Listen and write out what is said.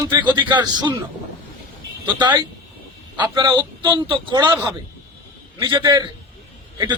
গণতান্ত্রিক অধিকার শূন্য। তো তাই আপনারা অত্যন্ত কড়াভাবে নিজেদের একটু।